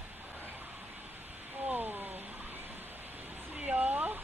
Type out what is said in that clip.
哦，是哦。